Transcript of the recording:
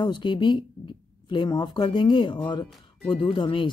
उसकी भी flame of कर देंगे और वो दूध हमें।